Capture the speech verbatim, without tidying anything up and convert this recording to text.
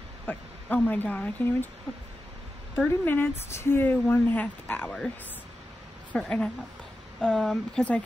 Like, oh my god, I can't even talk. thirty minutes to one and a half hours for a nap. Um, because I